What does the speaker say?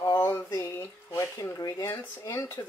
All the wet ingredients into